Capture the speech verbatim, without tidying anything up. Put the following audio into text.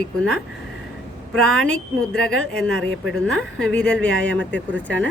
Pranic മുദ്രകൾ എന്നറിയപ്പെടുന്ന വിരൽ വ്യായാമത്തെക്കുറിച്ചാണ്.